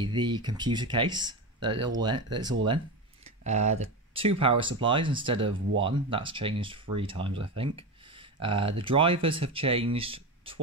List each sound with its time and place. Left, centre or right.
0.0 s speech: centre
3.3 s tick: centre
3.8 s speech: centre